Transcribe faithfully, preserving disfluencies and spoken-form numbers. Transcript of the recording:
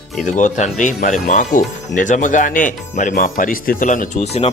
ఇదిగో తండ్రి, మరి మాకు నిజముగానే మరి మా పరిస్థితులను చూసిన.